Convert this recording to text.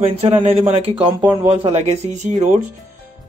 Venture అనేది మనకి compound walls అలాగే సీసీ రోడ్స్.